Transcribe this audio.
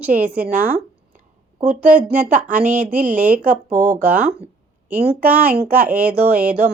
చేసిన కృతజ్ఞత అనేది లేకపోగా ఇంకా ఇంకా ఏదో ఏదో.